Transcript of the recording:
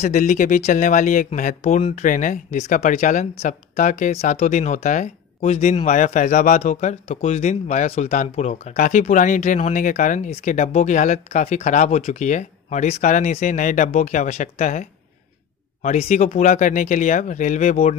से दिल्ली के बीच चलने वाली एक महत्वपूर्ण ट्रेन है जिसका परिचालन सप्ताह के सातों दिन होता है। कुछ दिन वाया फैज़ाबाद होकर तो कुछ दिन वाया सुल्तानपुर होकर। काफ़ी पुरानी ट्रेन होने के कारण इसके डब्बों की हालत काफ़ी ख़राब हो चुकी है और इस कारण इसे नए डब्बों की आवश्यकता है और इसी को पूरा करने के लिए अब रेलवे बोर्ड।